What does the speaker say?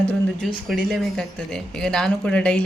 ಒಂದು ಜ್ಯೂಸ್ ಕುಡಿಲೇಬೇಕಾಗ್ತದೆ. ಈಗ ನಾನು ಕೂಡ ಡೈಲಿ.